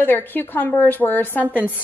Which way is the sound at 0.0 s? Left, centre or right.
Left.